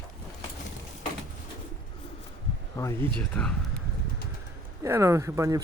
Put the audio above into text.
O, idzie to. Nie no, chyba nie.